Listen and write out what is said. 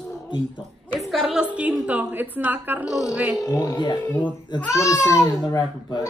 Quinto. It's Carlos Quinto. It's not Carlos V. Well, yeah. Well, that's what it's saying in the wrapper, but.